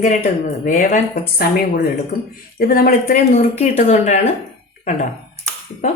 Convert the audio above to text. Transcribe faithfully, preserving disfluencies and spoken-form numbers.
ഭയങ്കരമായിട്ട് വേവാൻ കുറച്ച് സമയം കൂടുതലെടുക്കും. ഇതിപ്പോൾ നമ്മൾ ഇത്രയും നുറുക്കിയിട്ടത് കൊണ്ടാണ്, കണ്ടോ, ഇപ്പം.